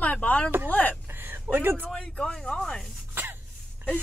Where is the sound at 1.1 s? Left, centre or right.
Right.